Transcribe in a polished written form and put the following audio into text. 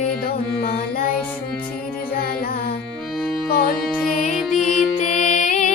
বেদন মালায় সূচির জ্বালা কণ্ঠে দিতে।